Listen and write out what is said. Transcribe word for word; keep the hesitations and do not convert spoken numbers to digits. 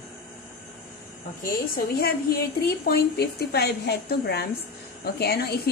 Okay, so we have here three point five five hectograms. Okay, anong